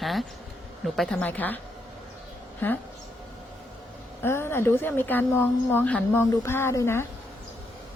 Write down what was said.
ฮะ หนูไปทำไมคะ ฮะ เออน่ะดูสิมีการมองมองหันมองดูผ้าด้วยนะ